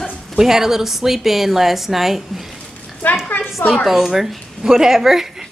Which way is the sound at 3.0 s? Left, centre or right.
Left.